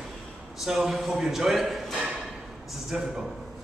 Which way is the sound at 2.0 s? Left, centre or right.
Centre.